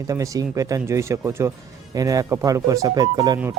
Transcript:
તમે સિંગ પેટર્ન જોઈ શકો છો. એને આ કપાળ ઉપર સફેદ કલરનું.